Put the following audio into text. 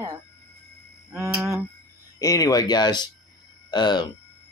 Anyway, guys,